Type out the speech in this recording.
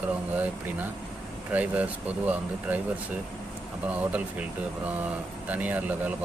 பார்க்குறவங்க எப்படின்னா டிரைவர்ஸ், பொதுவாக வந்து டிரைவர்ஸு, அப்புறம் ஹோட்டல் ஃபீல்டு, அப்புறம் தனியாரில் வேலை.